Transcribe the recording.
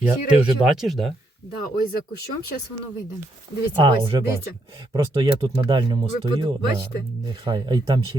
Ти вже бачиш, да? Да, ось за кущом, зараз воно вийде. Дивіться, ось, А, вже дивіться. бачу. Просто я тут на дальньому Ви стою. бачите? Да, нехай. А й там ще.